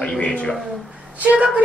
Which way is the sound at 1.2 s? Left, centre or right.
Right.